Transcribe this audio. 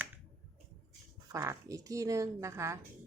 ฝากอีกที่นึงนะคะ